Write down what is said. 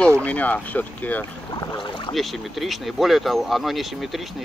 У меня все-таки несимметрично, и более того, оно несимметрично.